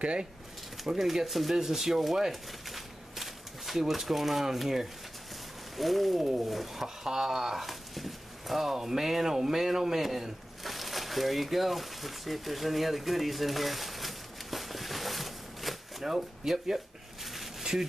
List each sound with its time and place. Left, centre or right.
0.0 s speech: right
0.8 s speech: centre